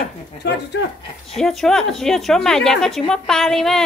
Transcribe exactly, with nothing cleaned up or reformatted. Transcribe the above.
Chúa chúa. Chúa chúa chúa chúa mà giờ có chỉ mất ba đi mà.